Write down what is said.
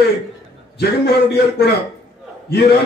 జగన్మోహన్ రెడ్డి గారు కూడా ఈ.